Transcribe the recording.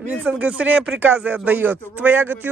Винсент, говорит, все время приказы отдает. Твоя, говорит,